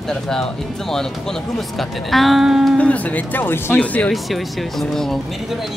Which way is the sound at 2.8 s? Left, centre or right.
Left.